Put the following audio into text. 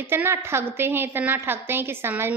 इतना ठगते हैं, इतना ठगते हैं कि समझ।